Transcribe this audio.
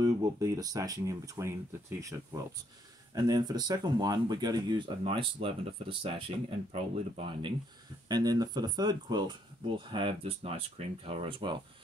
Will be the sashing in between the t-shirt quilts. And then for the second one, we're going to use a nice lavender for the sashing and probably the binding. And then for the third quilt, we'll have this nice cream color as well.